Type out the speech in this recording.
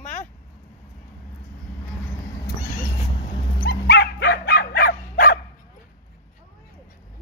มา